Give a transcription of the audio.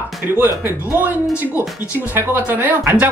그리고 옆에 누워있는 친구, 이 친구 잘 것 같잖아요? 안 자고.